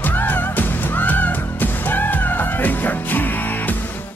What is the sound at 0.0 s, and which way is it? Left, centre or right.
Music, left.